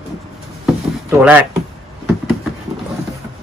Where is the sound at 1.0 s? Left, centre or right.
Centre.